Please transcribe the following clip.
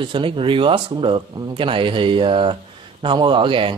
Sonic Reverse cũng được. Cái này thì nó không có rõ ràng.